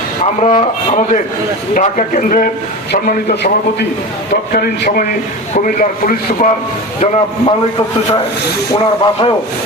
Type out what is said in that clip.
আমরা আমাদের ঢাকা কেন্দ্রের সম্মানিত সভাপতি, তৎকালীন সময়ে কুমিল্লার পুলিশ সুপার জনাব মালিক খসরু সাহেব, ওনার বাসায়ও।